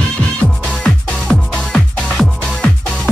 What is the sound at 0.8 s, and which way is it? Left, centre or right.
Music, centre.